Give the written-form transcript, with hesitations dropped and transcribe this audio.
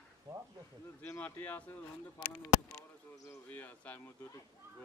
সব গেছে। যে মাটি আছে ওখান থেকে ফালানো ওটুকু কভার আছে, ওই যে চার মধ্যে ওটুকু।